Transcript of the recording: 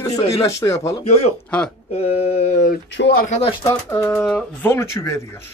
İlaçlı yapalım. Yok yok. Ha. Çoğu arkadaşlar zon 3'ü veriyor.